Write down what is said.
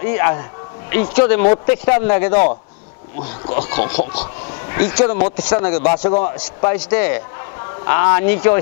一挙で持ってきたんだけど、一挙で持ってきたんだけど場所が失敗して、2挙。